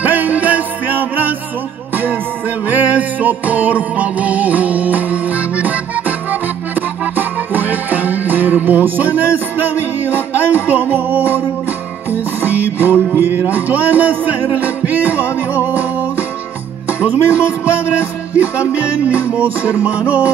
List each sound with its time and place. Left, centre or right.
0.0 s music: right
2.7 s music: right
17.0 s music: right